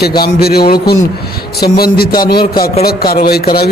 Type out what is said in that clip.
गांभीर्य ओळखून संबंधितांवर कडक कारवाई करावी.